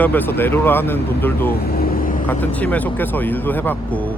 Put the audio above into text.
기업에서 내로라 하는 분들도 같은 팀에 속해서 일도 해봤고.